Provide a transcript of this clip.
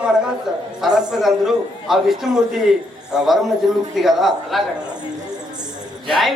అనగా సరస్వతి అందరూ ఆ విష్ణుమూర్తి వరమున జన్మించింది కదా. అలాగంట. జై.